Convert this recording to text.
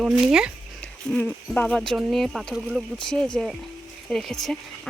নিয়ে বাবার জন্য পাথরগুলো গুছিয়ে যে রেখেছে।